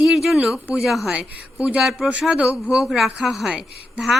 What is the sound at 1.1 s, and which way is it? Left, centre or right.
A woman's voice, centre.